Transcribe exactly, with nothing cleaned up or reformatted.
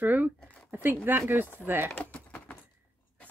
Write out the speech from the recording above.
Through. I think that goes to there.